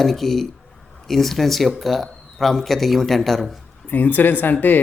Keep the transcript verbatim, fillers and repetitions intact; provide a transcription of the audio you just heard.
దానికి ఇన్సూరెన్స్ యొక్క ప్రాముఖ్యత ఏమిటంటారు? ఇన్సూరెన్స్ అంటే.